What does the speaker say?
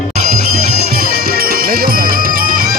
લઈ જાઓ.